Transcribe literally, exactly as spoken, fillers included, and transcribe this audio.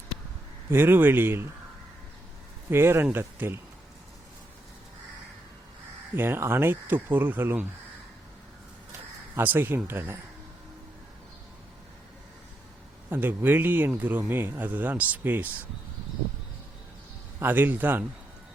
பெருவெளியில், பேரண்டத்தில் அனைத்து பொருள்களும் அசைகின்றன. அந்த வெளி என்கிறோமே, அதுதான் ஸ்பேஸ். அதில்தான்.